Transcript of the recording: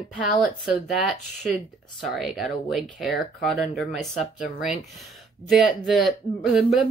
Palette, so that should, sorry, I got a wig hair caught under my septum ring. The